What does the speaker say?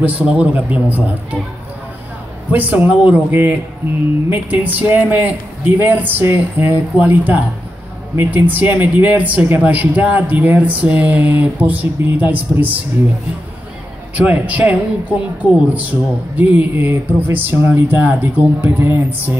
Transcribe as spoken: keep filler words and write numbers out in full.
Questo lavoro che abbiamo fatto. Questo è un lavoro che mh, mette insieme diverse eh, qualità, mette insieme diverse capacità, diverse possibilità espressive. Cioè c'è un concorso di eh, professionalità, di competenze.